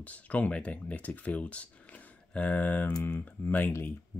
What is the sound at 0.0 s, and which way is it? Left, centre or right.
Speech, left.